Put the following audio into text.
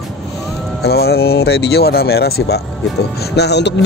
Memang ready-nya warna merah sih Pak gitu. Nah, untuk